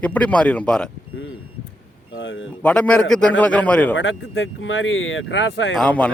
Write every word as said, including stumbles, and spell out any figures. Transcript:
எப்படி மாறிடும் பாரு. ம். வடமேற்கு தென்கிழக்கில் மாறிடும். வடக்கு தெற்கு மாதிரி கிராஸ் ஆயிரும். ஆமாம்.